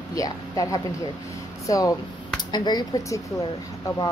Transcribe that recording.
Yeah, that happened here. So I'm very particular about